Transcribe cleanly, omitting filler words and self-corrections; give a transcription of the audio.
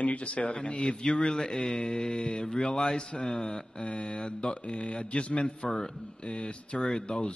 Can you just say that again? And if you really realize adjustment for steroid dose.